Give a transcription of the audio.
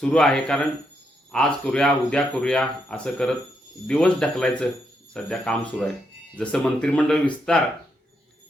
सुरू आहे, कारण आज करूया, उद्या करूया असं करत दिवस ढकलायचं सध्या काम सुरू आहे. जसं मंत्रिमंडळ विस्तार.